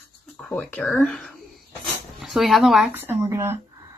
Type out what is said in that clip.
quicker. So we have the wax and we're gonna